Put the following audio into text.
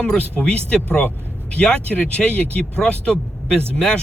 Розповісти про 5 речей, які просто безмежно.